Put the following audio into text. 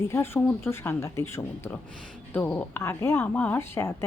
দীঘার সমুদ্র সাংঘাতিক সমুদ্র। তো আগে আমার